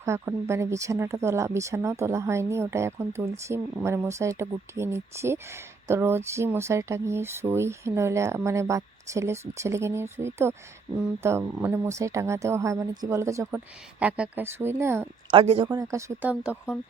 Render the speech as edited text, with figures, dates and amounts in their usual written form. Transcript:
এখন মানে বিছানাও তোলা হয়নি, ওটা এখন তুলছি, মানে মশারিটা গুটিয়ে নিচ্ছি। তো রোজই মশারি টাঙিয়ে শুই, নইলে মানে ছেলেকে নিয়ে শুই তো, তো মানে মশারি টাঙাতেও হয়। মানে কি বলতো, যখন একা একা শুই না, আগে যখন একা শুতাম তখন।